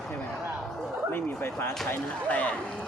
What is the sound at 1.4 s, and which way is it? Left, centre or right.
Speech, left.